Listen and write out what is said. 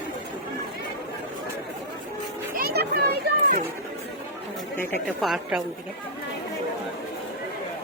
এটা একটা park town দিকে।